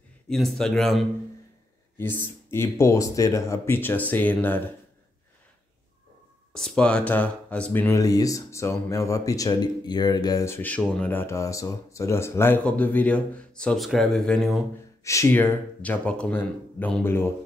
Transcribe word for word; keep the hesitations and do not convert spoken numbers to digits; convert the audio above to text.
Instagram, he's, he posted a picture saying that Sparta has been released. So I have a picture here, guys, for showing you that also. So just like up the video, subscribe if you're new, share, drop a comment down below.